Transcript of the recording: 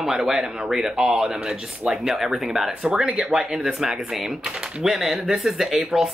Right away, and I'm gonna read it all, and I'm gonna just like know everything about it. So we're gonna get right into this magazine. Women, this is the April